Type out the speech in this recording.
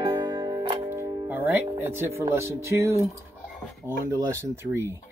All right, that's it for lesson 2. On to lesson 3.